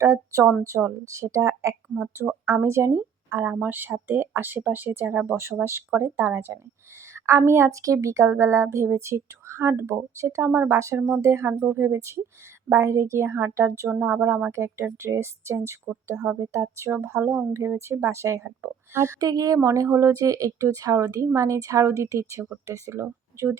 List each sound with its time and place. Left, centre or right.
0.0 s a woman's voice: right
19.2 s a woman's voice: right